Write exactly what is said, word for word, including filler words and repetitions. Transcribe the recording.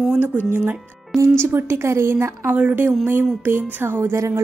മൂന്ന് കുഞ്ഞുങ്ങൾ. നെഞ്ചുപൊട്ടി കരയുന്ന അവളുടെ ഉമ്മയും ഉപ്പയും സഹോദരങ്ങളും.